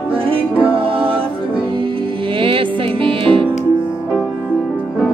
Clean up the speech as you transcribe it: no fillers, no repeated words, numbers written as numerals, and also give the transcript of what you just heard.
Thank God for thee. Yes, amen.